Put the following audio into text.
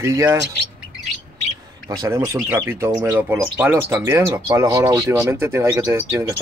Pasaremos un trapito húmedo por los palos también. Los palos ahora últimamente tienen que